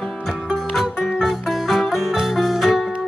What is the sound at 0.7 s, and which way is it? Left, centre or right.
Music, centre.